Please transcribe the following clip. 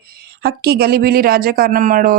ಹಕ್ಕಿ ಗಲಿಬಿಲಿ ರಾಜಕಾರಣ ಮಾಡೋ.